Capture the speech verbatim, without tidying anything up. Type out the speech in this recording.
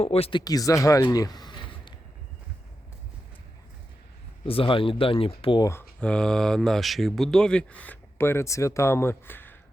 Ось такі загальні, загальні дані по е, нашій будові перед святами.